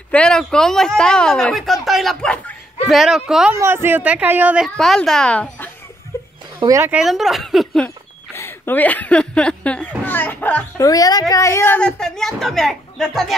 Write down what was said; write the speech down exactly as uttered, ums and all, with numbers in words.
Pero ¿cómo estaba? Me fui con todo y la puerta. Pero ¿cómo? Si usted cayó de espalda. Hubiera caído en bro. Hubiera, Hubiera caído. Deteniéndome, deteniéndome.